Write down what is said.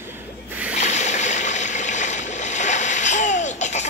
Hey, este es